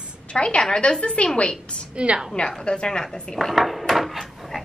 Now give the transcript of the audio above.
Try again. Are those the same weight? No. No, those are not the same weight. Okay.